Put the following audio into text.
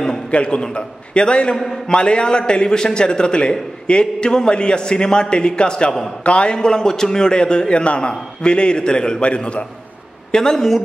എന്നും കേൾക്കുന്നുണ്ട്. ഏതായാലും മലയാള ടെലിവിഷൻ ചരിത്രത്തിലെ ഏറ്റവും വലിയ സിനിമ ടെലികാസ്റ്റ് ആവും കായംകുളം കൊച്ചുണ്ണിയുടേത് എന്നാണ് വിലയിരുത്തലുകൾ വരുന്നത്. എന്നാൽ.